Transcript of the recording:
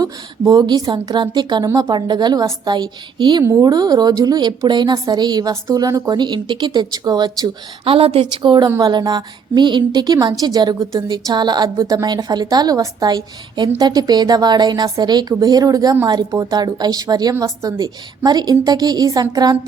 భోగి, సంక్రాంతి, కనుమ పండుగలు వస్తాయి. ఈ 3 రోజులు ఎప్పుడైనా సరే ఈ వస్తువులను కొని ఇంటికి తెచ్చుకోవచ్చు. అలా తెచ్చుకోవడం వలన మీ ఇంటికి మంచి జరుగుతుంది. చాలా అద్భుతమైన ఫలితాలు వస్తాయి. ఎంతటి పేదవాడైనా సరే కుబేరుడిగా మారిపోతాడు, ఐశ్వర్యం వస్తుంది. మరి ఇంతకీ ఈ సంక్రాంతి